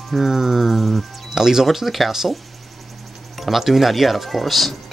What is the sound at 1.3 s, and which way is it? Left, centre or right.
Speech, centre.